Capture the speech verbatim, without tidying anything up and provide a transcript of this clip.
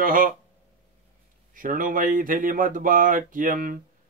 शृणु मैथिलि मद्वाक्यं।